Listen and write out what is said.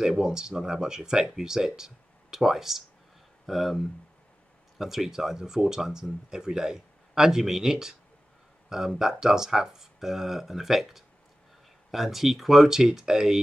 Say it once, it's not going to have much effect, but you say it twice, and three times, and four times, and every day, and you mean it, that does have an effect. And he quoted a